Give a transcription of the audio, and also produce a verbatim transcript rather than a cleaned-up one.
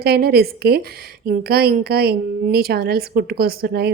అయినా రిస్కే. ఇంకా ఇంకా ఎన్ని ఛానల్స్ పుట్టుకొస్తున్నాయి.